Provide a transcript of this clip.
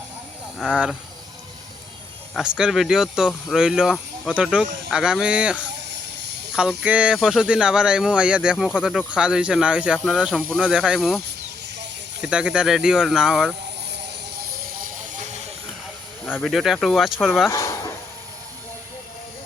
আর আজকের ভিডিও তো রইল অতটুক। আগামী কালকে পরশু দিন আবার আইমু, আইয়া দেখমু কতটুক কাজ হয়েছে না হয়েছে, আপনারা সম্পূর্ণ দেখাইমু কিতা কিতা রেডি ওর না ওর। আর ভিডিওটা একটু ওয়াচ করবা।